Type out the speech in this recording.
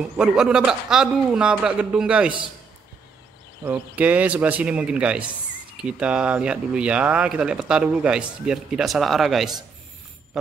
Waduh, waduh, nabrak. Aduh, nabrak gedung guys. Oke, sebelah sini mungkin guys. Kita lihat dulu ya. Kita lihat peta dulu guys, biar tidak salah arah guys.